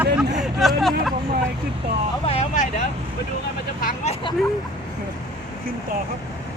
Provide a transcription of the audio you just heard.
เล่นเกินนะครับของใหม่ขึ้นต่อ เอาใหม่เอาใหม่เดี๋ยวมาดูกันมันจะพังไหม ขึ้นต่อครับ